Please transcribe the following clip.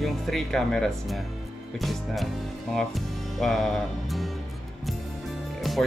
Yung three cameras niya, which is na mga